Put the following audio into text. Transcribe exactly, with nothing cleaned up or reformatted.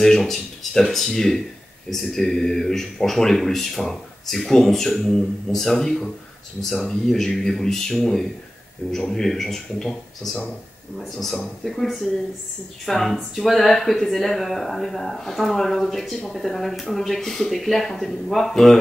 Gentil, petit à petit, et, et c'était franchement l'évolution, enfin, ces cours m'ont m'ont m'ont servi, quoi. M'ont servi, j'ai eu une évolution et, et aujourd'hui j'en suis content, sincèrement. Ouais, sincèrement. C'est cool si, si, tu, enfin, Mm. si tu vois derrière que tes élèves arrivent à atteindre leurs objectifs, en fait, t'avais un, un objectif qui était clair quand t'es venu me voir. Ouais.